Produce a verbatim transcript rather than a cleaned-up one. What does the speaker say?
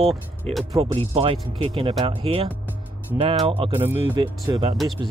It will probably bite and kick in about here. Now I'm gonna move it to about this position.